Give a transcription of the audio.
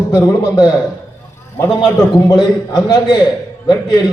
பக்தர்களும் அந்த மதமாற்ற கும்பலை அங்காங்கே விரட்டி.